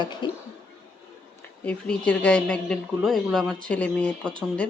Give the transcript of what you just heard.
রাখি। এই ফ্রিজের গায়ে ম্যাগনেটগুলো, এগুলো আমার ছেলে মেয়ের পছন্দের।